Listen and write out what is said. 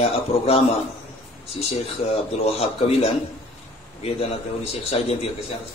A programa si Sheikh Abdul Wahab Kawilan, ugaid na nadtalu ni Sheikh Said antu, kasi